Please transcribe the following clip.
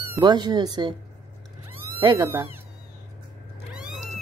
বয়স হয়েছে। এ গাদা।